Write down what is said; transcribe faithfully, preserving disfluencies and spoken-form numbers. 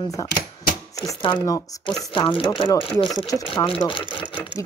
Si stanno spostando, però io sto cercando di